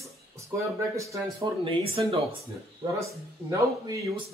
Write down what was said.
Square bracket stands for nascent oxygen, whereas now we use